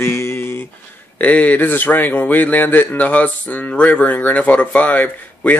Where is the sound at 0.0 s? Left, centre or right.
Left.